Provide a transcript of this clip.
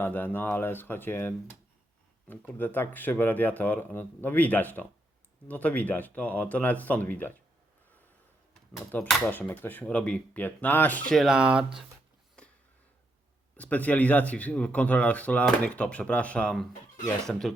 Radę, no ale słuchajcie, no kurde, tak krzywy radiator, no widać to. No to widać, to nawet stąd widać. No to przepraszam, jak ktoś robi 15 lat specjalizacji w kontrolerach solarnych, to przepraszam, ja jestem tylko